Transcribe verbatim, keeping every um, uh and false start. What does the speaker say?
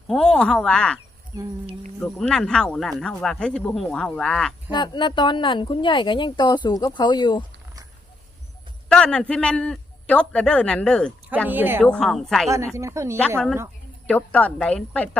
ฮู้เฮาว่า อืม ลูกกำนันเฮานั่นเฮาว่าไผสิบ่ฮู้เฮาว่า ณณตอนนั้นคุณยายก็ยังต่อสู้กับเขาอยู่ ตอนนั้นสิแม่นจบแล้วเด้อนั่นเด้อจังคือจุกห้องใส่ ตอนนั้น นะ สิแมันเขาหนี จักมันมัน แล้วเนาะ จบตอนใดไปต